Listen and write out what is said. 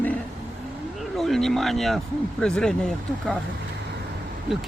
Нуль внимання, презрення, як то кажуть.